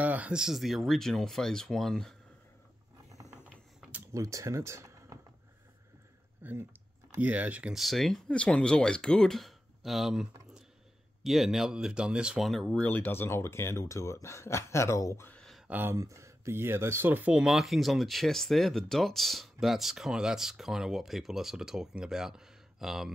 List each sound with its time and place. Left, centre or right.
0.0 s a sound: right
0.4 s speech: centre
4.1 s speech: right
6.5 s typing: right
7.2 s speech: right
7.7 s speech: centre
8.3 s speech: centre
12.6 s speech: left
15.9 s speech: right
17.3 s speech: centre
17.6 s speech: centre